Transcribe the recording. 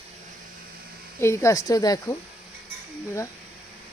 এই গাছটাও দেখো বন্ধুরা।